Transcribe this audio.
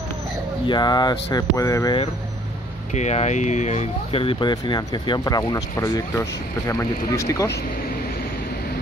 Ya se puede ver que hay cierto tipo de financiación para algunos proyectos, especialmente turísticos.